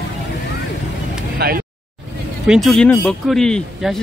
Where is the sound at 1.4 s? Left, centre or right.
Right.